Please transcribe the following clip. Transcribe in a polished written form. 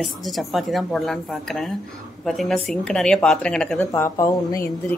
பிசைஞ்சு சப்பாத்தி தான் போடலான்னு பார்க்குறேன். பார்த்தீங்கன்னா சிங்க் நிறைய பாத்திரம் கிடக்குது. பாப்பாவும் இன்னும் எந்திரி.